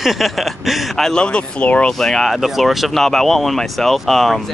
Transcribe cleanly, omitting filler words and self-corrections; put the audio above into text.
I love the floral thing, the floral shift knob. I want one myself.